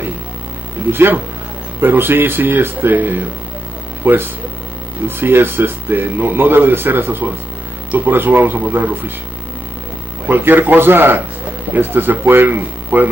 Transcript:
Y lo hicieron. Pero sí, pues, sí es, no debe de ser a esas horas. Entonces por eso vamos a mandar el oficio. Cualquier cosa, se pueden.